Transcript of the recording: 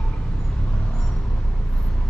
(no speech)